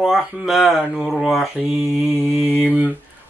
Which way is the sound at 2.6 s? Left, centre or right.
Right.